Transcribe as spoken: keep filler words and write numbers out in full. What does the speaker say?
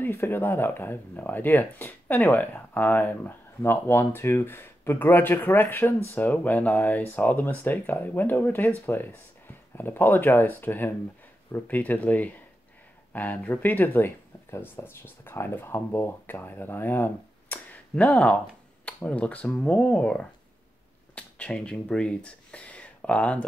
Did he figure that out? I have no idea. Anyway, I'm not one to begrudge a correction, so when I saw the mistake, I went over to his place and apologized to him repeatedly and repeatedly, because that's just the kind of humble guy that I am. Now, I'm going to look some more changing breeds. And